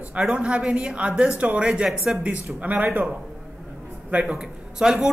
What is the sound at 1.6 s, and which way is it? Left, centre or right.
Speech, centre.